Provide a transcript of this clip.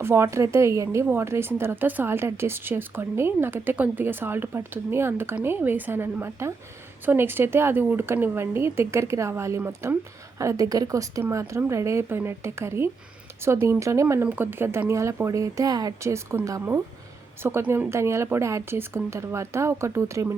Water అయితే వేయండి. Water వేసిన తర్వాత సాల్ట్ అడ్జస్ట్ చేసుకోండి. నాకైతే కొద్దిగా సాల్ట్ పడుతుంది, అందుకని వేసాను అనమాట. సో నెక్స్ట్ అయితే అది ఉడకనివ్వండి, దగ్గరికి రావాలి మొత్తం. అలా దగ్గరికి వస్తే మాత్రం రెడీ అయిపోయినట్టే కర్రీ. సో దీంట్లోనే మనం కొద్దిగా ధనియాల పొడి అయితే యాడ్ చేసుకుందాము. సో కొంచెం ధనియాల పొడి యాడ్ చేసుకున్న తర్వాత ఒక 2-3